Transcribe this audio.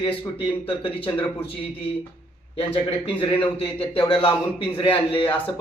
Rescue team तर कधी चंद्रपूरची ती, यांच्याकडे पिंजरे नव्हते, ते तेवढ्या लांबून पिंजरे आणले असं.